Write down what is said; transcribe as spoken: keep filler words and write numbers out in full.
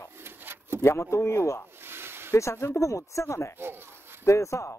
大和運輸は。で、社長のとこ持ってきたかね。でさ。